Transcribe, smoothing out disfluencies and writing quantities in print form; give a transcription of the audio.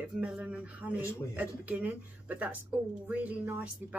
Of melon and honey at the beginning, but that's all really nicely.